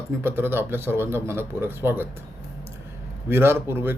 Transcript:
बातमीपत्रात आपल्या सर्वांचं मनपूर्वक स्वागत. विरार पूर्वे.